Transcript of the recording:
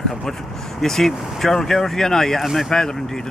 But you see, Gerard Geraghty and I, and my father indeed,